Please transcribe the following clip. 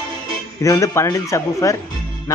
இது வந்து 12 inch subwoofer.